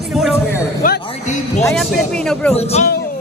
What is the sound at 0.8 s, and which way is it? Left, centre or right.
Speech, left.